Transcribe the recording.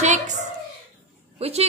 Chicks! Uy, Chicks!